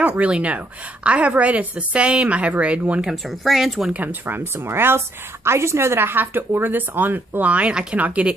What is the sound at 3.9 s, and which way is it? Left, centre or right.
A woman's voice, right.